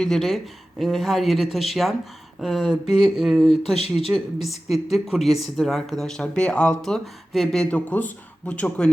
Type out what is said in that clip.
Her yere taşıyan bir taşıyıcı bisikletli kuryesidir arkadaşlar. B6 ve B9 bu çok önemli.